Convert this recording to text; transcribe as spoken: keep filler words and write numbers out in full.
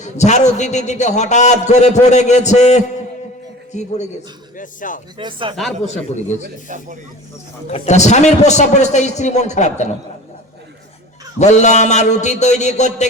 ঝাড়ু দিতে দিতে হঠাৎ করে পড়ে গেছে। কি পড়ে গেছে? কার প্রস্রাব পড়ে গেছে? তার স্বামীর প্রস্রাব পড়েছে, তার স্ত্রী মন খারাপ কেন? বলল, আমার রুটি তৈরি করতে।